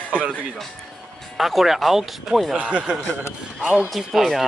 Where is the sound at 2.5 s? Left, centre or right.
Right.